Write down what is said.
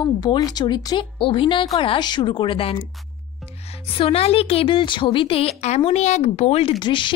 Bold চরিত্রে অভিনয় করা শুরু করে দেন। সোনালি কেবল ছবিতে এমনই এক বোল্ড দৃশ্যে।